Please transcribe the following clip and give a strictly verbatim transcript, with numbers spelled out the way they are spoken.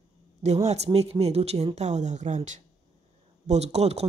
They want make May Edochie enter underground, but God come.